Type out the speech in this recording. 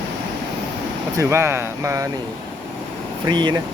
ก็ถือว่ามานี่ ฟรีนะ